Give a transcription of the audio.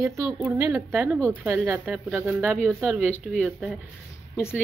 तो उड़ने लगता है ना, बहुत फैल जाता है, पूरा गंदा भी होता है और वेस्ट भी होता है, इसलिए।